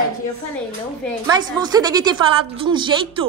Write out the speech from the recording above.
Eu falei, não vem. Mas você devia ter falado de um jeito.